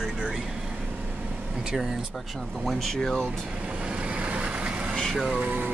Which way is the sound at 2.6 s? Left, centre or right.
Centre.